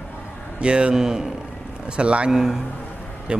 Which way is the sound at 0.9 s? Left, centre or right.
Centre.